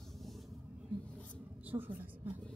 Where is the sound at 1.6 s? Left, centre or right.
Right.